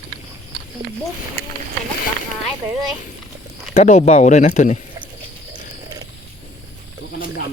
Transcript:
บุ๊บมันก็หายไปเลย กระโดดเบาด้วยนะตัวนี้